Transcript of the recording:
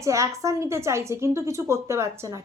Action নিতে চাইছে, কিন্তু কিছু করতে পারছে না।